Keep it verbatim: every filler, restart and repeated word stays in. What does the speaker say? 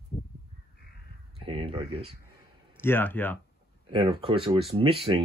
Hand, I guess. Yeah, yeah. And of course it was missing.